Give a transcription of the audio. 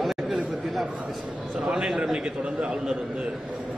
வழக்குகளை பற்றியெல்லாம் பேசுகிறோம். சார், ஆன்லைன் ரம்மிக்கு தொடர்ந்து ஆளுநர் வந்து.